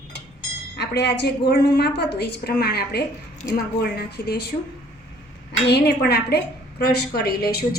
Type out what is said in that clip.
આપણે આ જે ગોળનું માપ હતું એ જ પ્રમાણે આપણે એમાં ગોળ નાખી દઈશું અને એને પણ આપણે ક્રશ કરી લઈશું.